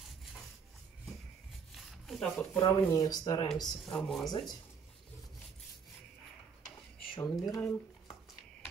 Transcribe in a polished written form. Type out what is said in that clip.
Вот так вот поровнее стараемся промазать. Еще набираем.